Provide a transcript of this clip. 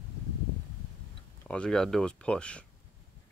All you gotta do is push.